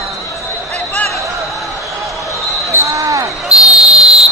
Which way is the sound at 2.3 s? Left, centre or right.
Right.